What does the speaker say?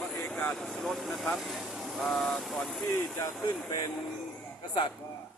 พระเอกาทศรสนะครับ ก่อนที่จะขึ้นเป็น กษัตริย์